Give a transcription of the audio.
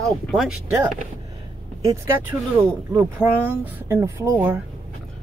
All bunched up. It's got two little prongs in the floor.